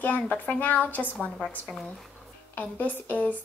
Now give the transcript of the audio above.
Again, but for now, just one works for me. And this is